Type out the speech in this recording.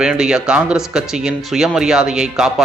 வேண்டிய காங்கிரஸ் கட்சியின் சுயமரியாதையை.